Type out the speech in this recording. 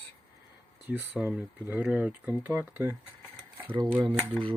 Ті самі підгоряють контакти, реле не дуже.